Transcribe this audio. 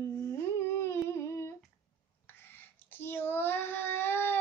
Kilau.